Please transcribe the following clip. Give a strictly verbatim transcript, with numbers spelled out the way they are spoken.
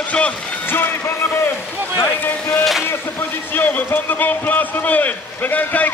Joey van der Boom. Hij neemt de eerste positie over. Van der Boom plaats nummer één. We gaan kijken.